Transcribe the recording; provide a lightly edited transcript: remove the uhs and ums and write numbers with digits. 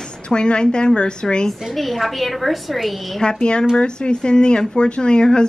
29th anniversary. Cindy, happy anniversary. Happy anniversary, Cindy. Unfortunately, your husband